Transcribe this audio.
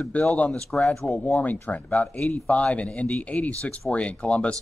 To build on this gradual warming trend, about 85 in Indy, 86 for you in Columbus.